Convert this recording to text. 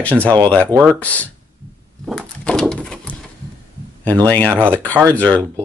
How all that works, and laying out how the cards are